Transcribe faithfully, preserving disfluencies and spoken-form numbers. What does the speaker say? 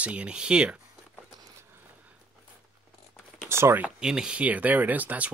See in here. Sorry, in here. There it is. That's